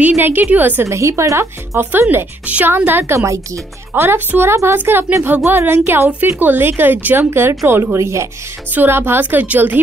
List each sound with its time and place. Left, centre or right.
0.0 s speech: right
0.8 s a woman's voice: right; by 2.7 s centre
2.9 s speech: right